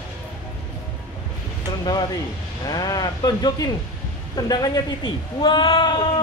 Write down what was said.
Turun bawah, Ti. Nah, tunjukin tendangannya Titi. Wow.